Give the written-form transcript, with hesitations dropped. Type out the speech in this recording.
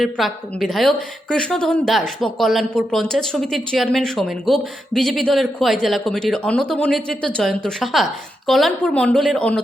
প্রাক্তন বিধায়ক কৃষ্ণধন দাস, কল্যাণপুর পঞ্চায়েত সমিতির চেয়ারম্যান সোমেন গোপ, বিজেপি দলের খোয়াই জেলা কমিটির অন্যতম নেতৃত্ব জয়ন্ত সাহা, কল্যাণপুর মণ্ডলের অন্যতম।